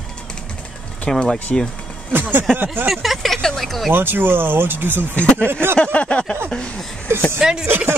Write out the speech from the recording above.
Camera likes you. Oh my god. Like, oh my Why don't you do some No, I'm just kidding.